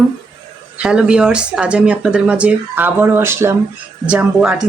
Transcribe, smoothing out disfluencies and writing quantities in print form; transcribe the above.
Hello viewers, আজ আমি আপনাদের মাঝে আবারও আসলাম জাম্বো 8।